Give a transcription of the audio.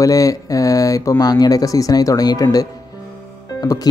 അതുപോലെ ഇപ്പോൾ മാങ്ങയുടെയൊക്കെ സീസണായി തുടങ്ങിയിട്ടുണ്ട്. അപ്പോൾ.